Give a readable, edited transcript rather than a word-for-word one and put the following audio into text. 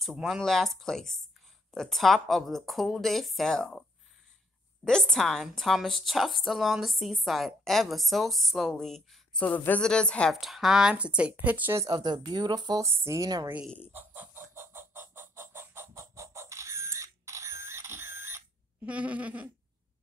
to one last place, the top of the Culdee Fell. This time, Thomas chuffs along the seaside ever so slowly so the visitors have time to take pictures of the beautiful scenery.